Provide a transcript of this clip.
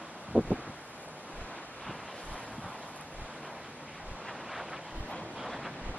(no speech)